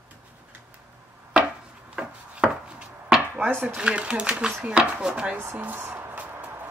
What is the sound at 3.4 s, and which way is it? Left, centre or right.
Chopping, right.